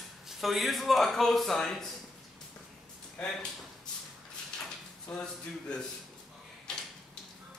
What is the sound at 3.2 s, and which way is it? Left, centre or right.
Speech, centre.